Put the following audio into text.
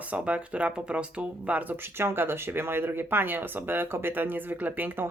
Osobę, która po prostu bardzo przyciąga do siebie, moje drogie panie, osobę, kobietę niezwykle piękną.